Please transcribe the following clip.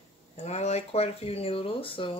And I like quite a few noodles, so